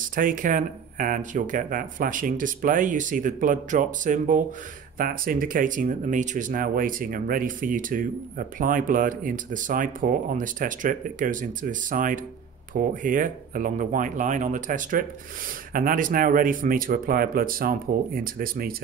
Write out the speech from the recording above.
Taken, and you'll get that flashing display. You see the blood drop symbol. That's indicating that the meter is now waiting and ready for you to apply blood into the side port on this test strip. It goes into this side port here along the white line on the test strip, and that is now ready for me to apply a blood sample into this meter.